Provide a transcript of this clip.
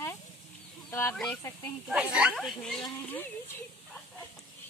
है। तो आप देख सकते हैं किस तरह बच्चे झूल रहे हैं।